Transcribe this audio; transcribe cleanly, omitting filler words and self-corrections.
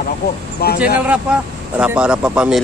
Di channel Rapa. Rapa Rapa Family.